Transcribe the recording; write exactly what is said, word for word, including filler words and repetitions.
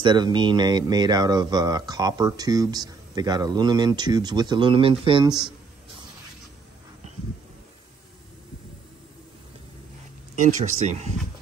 Instead of being made, made out of uh, copper tubes, they got aluminum tubes with aluminum fins. Interesting.